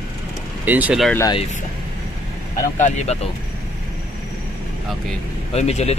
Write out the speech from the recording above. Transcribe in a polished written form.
Insular Life. Anong kalye ba to? Okay. Oy, medyo lito.